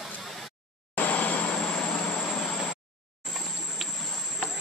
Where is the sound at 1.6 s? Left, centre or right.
Left.